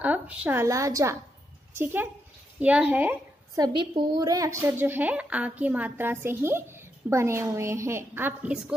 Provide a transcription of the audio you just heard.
अब शाला जा। ठीक है, यह है सभी पूरे अक्षर जो है आ की मात्रा से ही बने हुए हैं। आप इसको।